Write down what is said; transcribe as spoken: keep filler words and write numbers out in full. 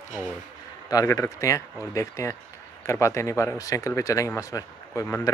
और टारगेट रखते हैं और देखते हैं कर पाते हैं नहीं पा रहे। उस साइकिल पे चलेंगे मस्त मस्त कोई मंदिर।